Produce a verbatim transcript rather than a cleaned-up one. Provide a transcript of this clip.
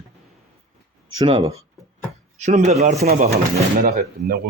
Şuna bak. Şunun bir de kartına bakalım ya, merak ettim. Ne.